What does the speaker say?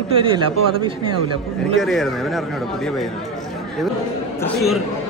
വരികയല്ല, അപ്പൊ വധഭീഷണിയാവൂല. അപ്പൊ എനിക്കറിയായിരുന്നു, ഇവനറിഞ്ഞൂടാ, പുതിയ പയ്യനാണ്. തൃശ്ശൂർ.